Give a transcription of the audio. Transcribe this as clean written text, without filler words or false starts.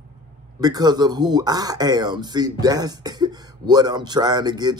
Because of who I am. See, that's what I'm trying to get.